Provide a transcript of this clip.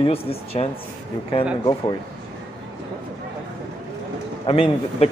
Use this chance, you can go for it. I mean, the